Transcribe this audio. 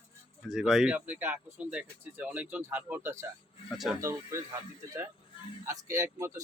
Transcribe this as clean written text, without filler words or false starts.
জি ভাই। আজকে আপনাকে আকর্ষণ দেখাচ্ছি যে অনেকজন ঝাড় পর্দা চায়, পর্দার উপরে ঝাড় দিতে চায়। আজকে একমাত্র।